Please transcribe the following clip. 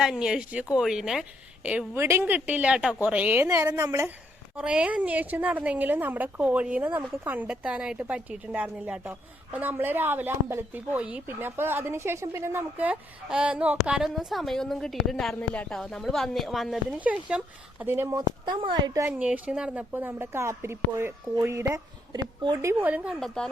അന്വേഷിച്ച് കോഴീനെ എവിടെയും കിട്ടിയില്ല കേട്ടോ. കുറേ നേരം നമ്മൾ കുറേ അന്വേഷിച്ച് നടന്നെങ്കിലും നമ്മുടെ കോഴീനെ നമുക്ക് കണ്ടെത്താനായിട്ട് പറ്റിയിട്ടുണ്ടായിരുന്നില്ല കേട്ടോ. അപ്പോൾ നമ്മൾ രാവിലെ അമ്പലത്തിൽ പോയി. പിന്നെ അപ്പോൾ അതിനുശേഷം പിന്നെ നമുക്ക് നോക്കാനൊന്നും സമയമൊന്നും കിട്ടിയിട്ടുണ്ടായിരുന്നില്ല കേട്ടോ. നമ്മൾ വന്നതിന് ശേഷം അതിനെ മൊത്തമായിട്ട് അന്വേഷിച്ച് നടന്നപ്പോൾ നമ്മുടെ കാപ്പിരി കോഴിയുടെ ഒരു പൊടി പോലും കണ്ടെത്താൻ.